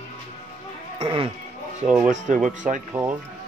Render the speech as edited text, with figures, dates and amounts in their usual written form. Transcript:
So what's the website called?